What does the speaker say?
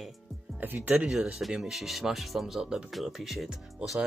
If you did enjoy this video, make sure you smash your thumbs up, that'd be greatly appreciated. Also,